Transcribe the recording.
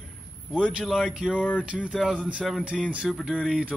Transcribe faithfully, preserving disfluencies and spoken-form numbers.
Would you like your two thousand seventeen Super Duty to